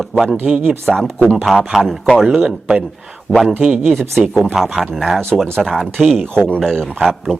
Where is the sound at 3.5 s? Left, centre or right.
Right.